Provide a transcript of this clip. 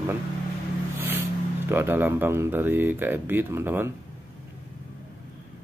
Teman. Itu ada lambang dari KFB teman-teman.